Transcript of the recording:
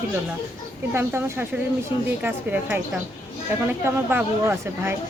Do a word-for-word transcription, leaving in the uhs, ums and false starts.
ছিল না, কিন্তু আমি তো আমার শাশুড়ির মেশিন দিয়ে কাজ করে খাইতাম। এখন একটা আমার বাবুও আছে ভাই।